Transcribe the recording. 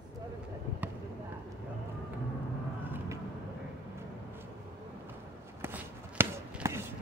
Because of that.